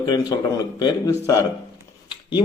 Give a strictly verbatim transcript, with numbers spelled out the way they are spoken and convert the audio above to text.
சொல்கிறவங்களுக்கு பேர் விஸ்தாரக்.